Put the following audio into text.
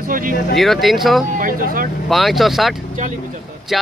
0300 560 560 4075।